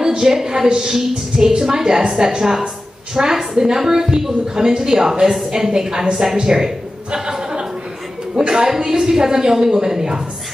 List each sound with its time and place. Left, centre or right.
0.0 s a woman's voice: centre
7.1 s chuckle: right
8.4 s a woman's voice: right